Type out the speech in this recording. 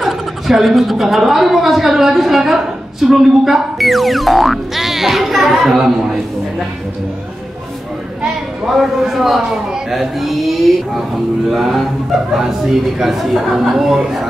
Sekaligus buka kado. Ayo mau kasih kado lagi silakan sebelum dibuka. Assalamualaikum. Waalaikumsalam. Jadi alhamdulillah masih dikasih umur.